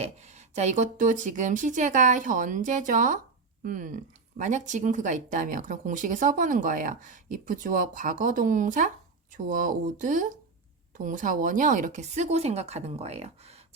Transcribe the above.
자, 이것도 지금 시제가 현재죠. 만약 지금 그가 있다면 그런 공식을 써보는 거예요. if 주어 과거 동사, 주어 would, 동사 원형 이렇게 쓰고 생각하는 거예요.